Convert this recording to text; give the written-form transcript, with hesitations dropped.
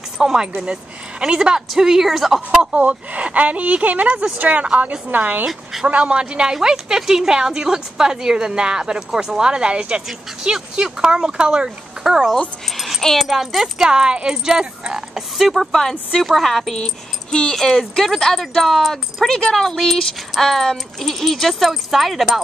Oh my goodness. And he's about 2 years old, and he came in as a stray on August 9th from El Monte. Now he weighs 15 pounds. He looks fuzzier than that, but of course a lot of that is just these cute, cute caramel colored curls. And this guy is just super fun, super happy. He is good with other dogs, pretty good on a leash. He's just so excited about